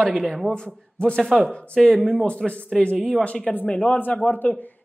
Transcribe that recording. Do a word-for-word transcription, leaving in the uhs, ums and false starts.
Guilherme, você falou, você me mostrou esses três aí, eu achei que eram os melhores, agora tô...